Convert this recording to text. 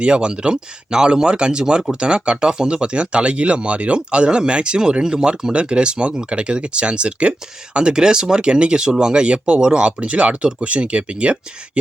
வந்துடும். 4 mark 5 mark கொடுத்தாங்கன்னா cut off வந்து பார்த்தீங்கன்னா தலைகீழ மாறிடும். அதனால மேக்ஸிமம் ஒரு 2 மார்க் மட்டும் கிரேஸ் மார்க் உங்களுக்கு கிடைக்கிறதுக்கு சான்ஸ் இருக்குது. அந்த கிரேஸ் மார்க் என்றைக்கு சொல்லுவாங்க, எப்போ வரும் அப்படின்னு சொல்லி அடுத்த ஒரு கொஸ்டின் கேட்பீங்க.